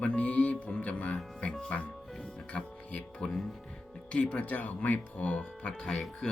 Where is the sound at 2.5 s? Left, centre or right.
Centre.